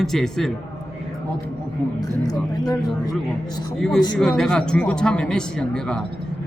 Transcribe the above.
SL 오픈 되는 거. 맨날 그리고 이거 내가 중고차 매매 시장 내가.